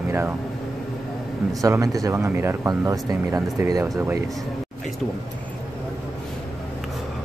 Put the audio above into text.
Mirado. Solamente se van a mirar cuando estén mirando este video esos güeyes. Ahí estuvo.